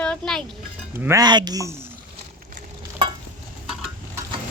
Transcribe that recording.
Maggi. Maggi.